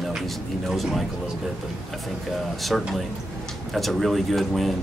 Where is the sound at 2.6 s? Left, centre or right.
Centre.